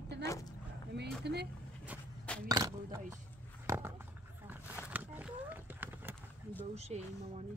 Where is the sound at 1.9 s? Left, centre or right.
Centre.